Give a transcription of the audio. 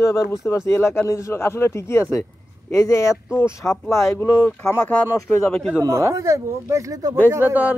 এবার বুঝতে পারছি এলাকার নিজস্ব লোক। আসলে ঠিকই আছে, এই যে এত শাপলা, এগুলো খামাখা নষ্ট হয়ে যাবে কি জন্য? হ্যাঁ? বেচলে তো আর।